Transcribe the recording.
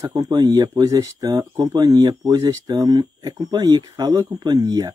Companhia, pois estamos. É companhia que fala ou é companhia?